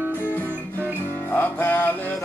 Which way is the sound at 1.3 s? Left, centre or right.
Left.